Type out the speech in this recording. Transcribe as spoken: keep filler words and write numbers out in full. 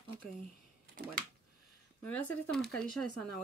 Ok, bueno. Me voy a hacer esta mascarilla de zanahoria.